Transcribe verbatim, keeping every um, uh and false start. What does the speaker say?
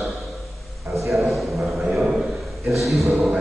Anciano, el más mayor, él sí fue compañero.